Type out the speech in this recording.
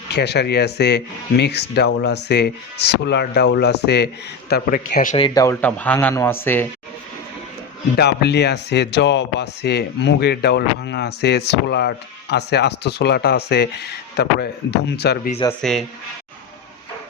খেসারি আছে, মিক্সড ডাউল আছে, ছোলার ডাউল আছে, তারপরে খেসারির ডাউলটা ভাঙানো আছে, ডাবলি আছে, জব আছে, মুগের ডাউল ভাঙা আছে, ছোলার আছে, আস্ত ছোলাটা আছে, তারপরে ধুমচার বীজ আছে।